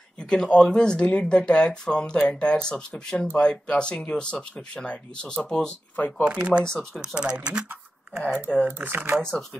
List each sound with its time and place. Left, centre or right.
0.3 s speech: centre
5.9 s speech: left
6.2 s speech: centre
6.6 s speech: centre
7.2 s speech: centre
8.6 s speech: right